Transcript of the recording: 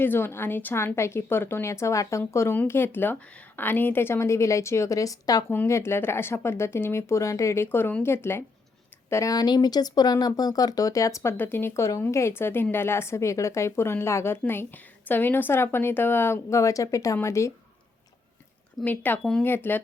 शिजून आणि छानपैकी परतून याचं वाटण करून घेतलं आणि त्याच्यामध्ये विलायची वगैरे टाकून घेतलं. तर अशा पद्धतीने मी पुरण रेडी करून घेतलं आहे. तर नेहमीचेच पुरण आपण करतो त्याच पद्धतीने करून घ्यायचं. धिंडाला असं वेगळं काही पुरण लागत नाही. चवीनुसार आपण इथं गव्हाच्या पिठामध्ये मीठ टाकून घेतलं.